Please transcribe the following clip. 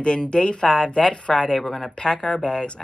Then day 5, that Friday, we're gonna pack our bags.